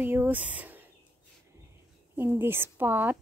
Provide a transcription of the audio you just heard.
Use in this pot.